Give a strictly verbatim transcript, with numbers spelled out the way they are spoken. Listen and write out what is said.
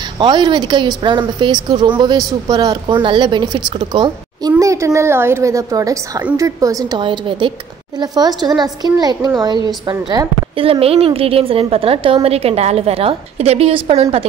ஆயுர்வேதிக்காக use பண்ணால் நம்ம ஃபேஸ்க்கு ரொம்பவே சூப்பராக இருக்கும், நல்ல பெனிஃபிட்ஸ் கொடுக்கும். இந்த Eternal Ayurveda products hundred percent ayurvedic. இதில் ஃபர்ஸ்ட் வந்து நான் skin lightning oil use பண்ணுறேன். இதில் மெயின் இன்க்ரீடியன்ஸ் என்னென்னு பார்த்தோன்னா turmeric and aloe vera. இது எப்படி யூஸ் பண்ணணும்னு பார்த்தீங்கன்னா